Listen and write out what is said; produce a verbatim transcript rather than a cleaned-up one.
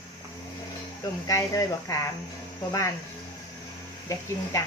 ต้มไก่ด้วยบักขามพ่อบ้าน อยากกินจ้ะ